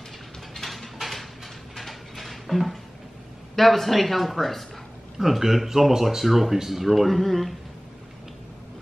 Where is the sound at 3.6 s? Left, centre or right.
Centre.